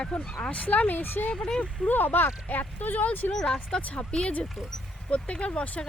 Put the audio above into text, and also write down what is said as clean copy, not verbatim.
এখন আসলাম, এসে মানে পুরো অবাক, এত জল ছিল রাস্তা ছাপিয়ে যেত। প্রত্যেকবার বর্ষাকালে।